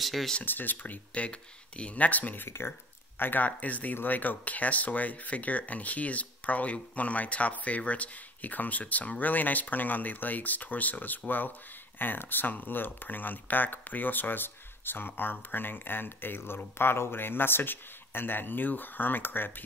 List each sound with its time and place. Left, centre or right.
0.0 s speech: centre
0.5 s speech: left
1.1 s speech: left
2.0 s speech: left
2.4 s speech: left
3.2 s speech: left
3.4 s speech: left